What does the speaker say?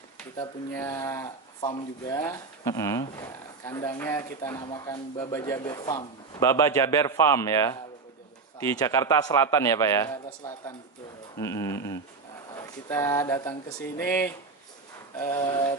Kita punya farm juga. Ya, kandangnya kita namakan Baba Jaber Farm. Baba Jaber Farm ya. Ya, Baba Jaber Farm. Di Jakarta Selatan ya Pak ya. Jakarta Selatan, betul. Nah, kita datang ke sini.